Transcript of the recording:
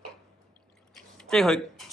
即係佢。